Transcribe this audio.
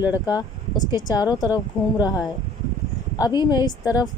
लड़का उसके चारों तरफ घूम रहा है। अभी मैं इस तरफ।